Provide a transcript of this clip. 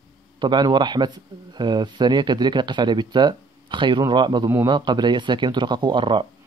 طبعا ورحمة الثانية كذلك نقف عليها بالتاء. خير راء مضمومة قبل ياء ساكنة ترقق الراء.